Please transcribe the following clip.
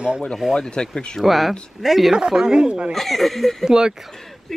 All the way to Hawaii to take pictures of Wow. Beautiful. Look.